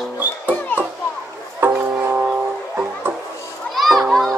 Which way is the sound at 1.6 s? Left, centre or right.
Right.